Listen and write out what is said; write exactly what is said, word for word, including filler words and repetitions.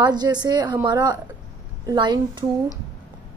आज जैसे हमारा लाइन टू।